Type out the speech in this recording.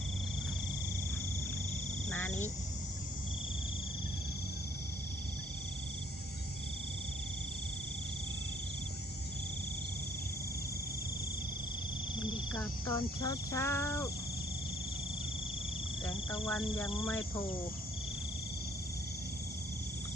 นานี้ บรรยากาศตอนเช้าๆ แสงตะวันยังไม่โผล่